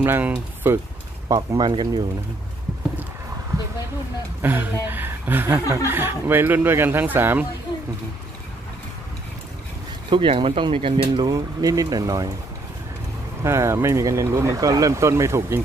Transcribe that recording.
ำลังฝึกปอกมันกันอยู่นะครับ เด็กวัยรุ่นนะแรง วัยรุ่นด้วยกันทั้งสาม ทุกอย่างมันต้องมีการเรียนรู้นิดๆหน่อยๆถ้าไม่มีการเรียนรู้มันก็เริ่มต้นไม่ถูกจ